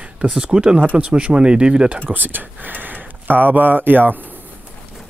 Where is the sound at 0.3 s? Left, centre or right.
Centre.